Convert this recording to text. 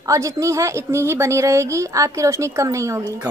और जितनी है इतनी ही बनी रहेगी, आपकी रोशनी कम नहीं होगी।